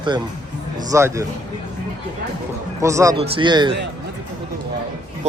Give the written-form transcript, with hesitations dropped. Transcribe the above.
Тим ззаді. Позаду цієї. Ми це побудували.